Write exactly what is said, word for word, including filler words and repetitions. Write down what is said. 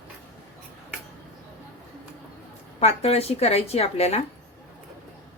पातळ अशी करायची आपल्याला.